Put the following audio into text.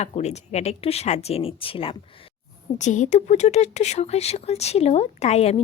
ঠাকুরের জায়গাটা একটু সাজিয়ে নিচ্ছিলাম। যেহেতু পুজোটা একটু সকাল সকাল ছিল, তাই আমি।